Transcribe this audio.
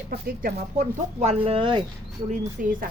ป้ากิ๊กจะมาพ่นทุกวันเลยจุลินทรีย์สัง